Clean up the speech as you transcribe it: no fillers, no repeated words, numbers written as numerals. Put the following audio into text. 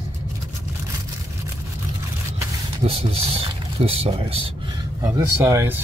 This is this size. Now this size